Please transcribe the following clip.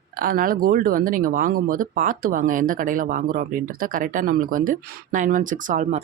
அதனால் கோல்டு வந்து நீங்கள் வாங்கும்போது பார்த்து வாங்க, எந்த கடையில் வாங்குகிறோம் அப்படின்றத. கரெக்டாக நம்மளுக்கு வந்து 916 ஹால்மார்க்.